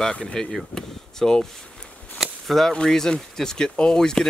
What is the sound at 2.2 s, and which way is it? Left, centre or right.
Cap gun, centre.